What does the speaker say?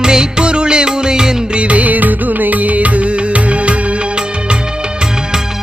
மெய்ப்பொருளே உனையன்றி வேறு துணை ஏது?